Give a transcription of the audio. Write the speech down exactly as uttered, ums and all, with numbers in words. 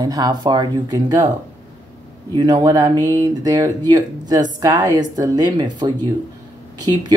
How far you can go. You know what I mean? There, you, the sky is the limit for you. Keep your